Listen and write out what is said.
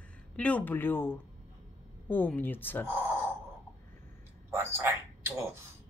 Люблю. Умница.